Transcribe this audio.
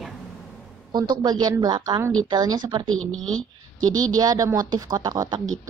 Untuk bagian belakang detailnya seperti ini. Jadi dia ada motif kotak-kotak gitu.